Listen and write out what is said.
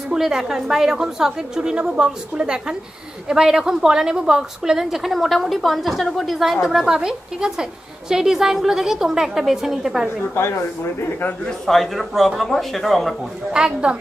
খুলে দেখান, বা এরকম সকেট চুড়ি নেবো বক্স খুলে দেখান, এবার এরকম পলা নেবো বক্স খুলে দেন, যেখানে মোটামুটি 50টার উপর ডিজাইন তোমরা পাবে, ঠিক আছে? সেই ডিজাইনগুলো থেকে তোমরা একটা বেছে নিতে পারবে। তাই নয়, এখানে যদি সাইজের প্রবলেম হয় সেটাও আমরা করতে পারবো। একদম।